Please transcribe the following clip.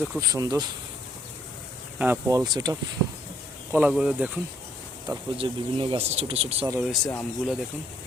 খুব সুন্দর ফল set up, কলাগুলো দেখুন। তারপর যে বিভিন্ন গাছের ছোটো ছোটো চারা রয়েছে, আমগুলো দেখুন।